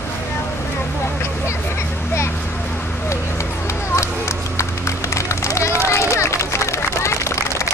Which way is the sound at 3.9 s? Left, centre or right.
Left.